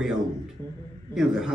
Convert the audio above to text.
Owned. You know, the